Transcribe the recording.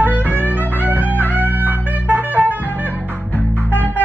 (no speech)